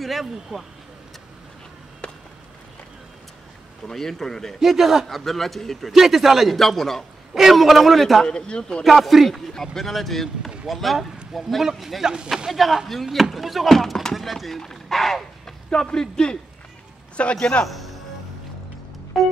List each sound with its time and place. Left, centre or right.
0.0 s speech: centre
3.8 s speech: centre
4.6 s a man's voice: centre
5.0 s speech: centre
5.9 s speech: centre
6.5 s speech: centre
7.3 s speech: centre
8.2 s speech: left
8.8 s a man's voice: centre
14.6 s a sound: centre
15.7 s speech: centre
17.2 s a man's voice: left
17.6 s music: centre
19.1 s music: centre